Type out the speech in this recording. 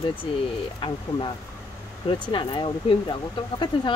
그러지 않고 막 그렇진 않아요. 우리 고객님들하고 똑같은 상황.